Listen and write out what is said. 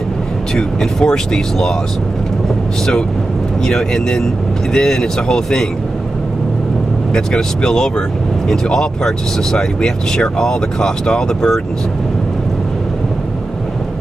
To enforce these laws. So, you know, and then it's a whole thing that's going to spill over into all parts of society. We have to share all the cost, all the burdens.